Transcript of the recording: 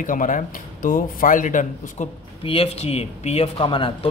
कमा रहा है तो फाइल रिटर्न उसको पीएफ चाहिए, पीएफ कमाना है तो।